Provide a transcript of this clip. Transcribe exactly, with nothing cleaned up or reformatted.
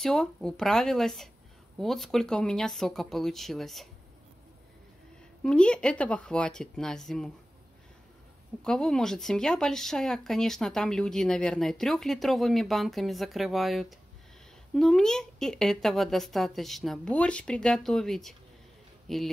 Все, управилась. Вот сколько у меня сока получилось. Мне этого хватит на зиму. У кого, может, семья большая, конечно, там люди, наверное, трехлитровыми банками закрывают. Но мне и этого достаточно. Борщ приготовить или